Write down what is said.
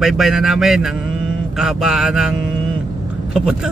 Bye-bye na namin ang kahabaan ng papunta.